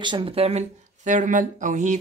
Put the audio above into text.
بتعمل thermal أو heat.